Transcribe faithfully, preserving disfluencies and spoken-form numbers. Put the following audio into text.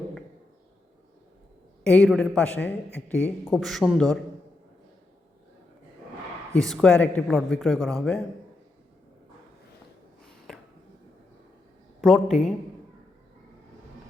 এই রোডের পাশে একটি খুব সুন্দর স্কোয়ার একটি প্লট বিক্রয় করা হবে। প্লটটি।